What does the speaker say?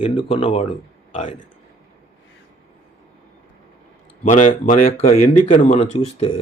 ఎన్నుకున్నవాడు ఆయన. మన యొక్క ఎన్నికను మనం చూస్తే.